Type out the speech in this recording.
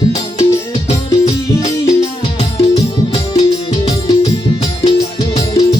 মানতে পারবি না।